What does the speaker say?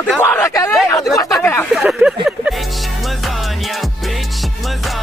Bitch, lasagna, bitch, lasagna.